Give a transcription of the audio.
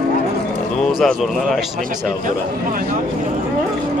12 000 нарх 8,5 савдора.